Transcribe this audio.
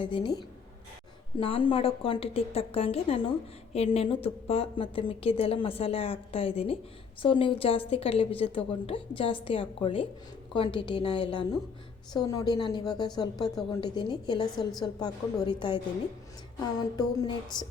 ಇದ್ದೀನಿ. ನಾನು ಮಾಡೋ ಕ್ವಾಂಟಿಟಿಗೆ ತಕ್ಕಂಗೆ ನಾನು ಎಣ್ಣೆನೂ, ತುಪ್ಪ ಮತ್ತು ಮಿಕ್ಕಿದ್ದೆಲ್ಲ ಮಸಾಲೆ ಹಾಕ್ತಾಯಿದ್ದೀನಿ. ಸೊ ನೀವು ಜಾಸ್ತಿ ಕಡಲೆ ಬೀಜ ತೊಗೊಂಡ್ರೆ ಜಾಸ್ತಿ ಹಾಕ್ಕೊಳ್ಳಿ ಕ್ವಾಂಟಿಟಿನ ಎಲ್ಲನೂ. ಸೊ ನೋಡಿ, ನಾನು ಇವಾಗ ಸ್ವಲ್ಪ ತೊಗೊಂಡಿದ್ದೀನಿ. ಎಲ್ಲ ಸ್ವಲ್ಪ ಸ್ವಲ್ಪ ಹಾಕ್ಕೊಂಡು ಹುರಿತಾ ಇದ್ದೀನಿ. ಒಂದು 2 ಮಿನಿಟ್ಸ್.